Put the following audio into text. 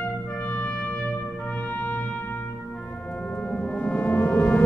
(no speech)